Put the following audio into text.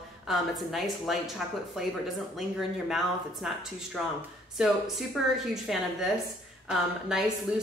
It's a nice light chocolate flavor. It doesn't linger in your mouth. It's not too strong. So super huge fan of this. Nice loose.